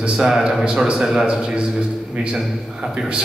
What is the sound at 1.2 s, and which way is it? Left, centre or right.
Speech, centre.